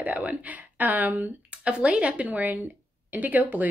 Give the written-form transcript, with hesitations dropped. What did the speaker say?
That one. Of late, I've been wearing IndigoBlu.